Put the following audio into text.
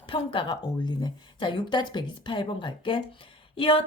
평가가 어울리네. 자, 6-128번 갈게. 이어.